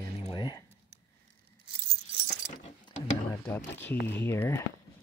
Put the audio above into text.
Anyway. And then I've got the key here.